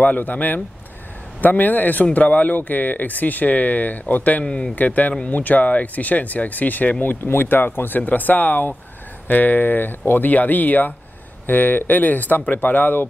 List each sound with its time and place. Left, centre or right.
0.0 s speech: left
4.5 s speech: centre
4.7 s speech: left